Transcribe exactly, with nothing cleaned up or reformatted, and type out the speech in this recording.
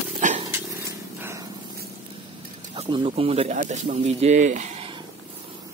Aku mendukungmu dari atas, Bang B J.